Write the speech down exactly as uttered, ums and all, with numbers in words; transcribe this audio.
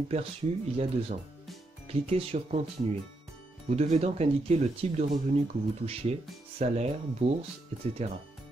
Perçus il y a deux ans. Cliquez sur Continuer. Vous devez donc indiquer le type de revenu que vous touchez, salaire, bourse, et cetera.